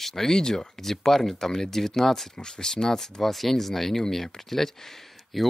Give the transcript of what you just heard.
На видео, где парню там лет 19, может 18, 20, я не знаю, я не умею определять. И